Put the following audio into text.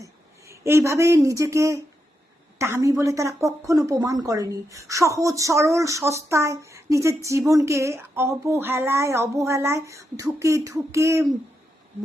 এইভাবে নিজেকে দামি বলে তারা কখনো প্রমাণ করেনি। সহজ সরল সস্তায় নিজের জীবনকে অবহেলায় অবহেলায় ধুকে ধুকে।